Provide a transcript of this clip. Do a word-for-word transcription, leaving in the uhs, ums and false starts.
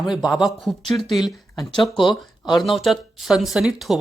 त्यामुळे बाबा खूप चिडतील आणि चक्क अर्णवच्या सनसनीत थोबाड.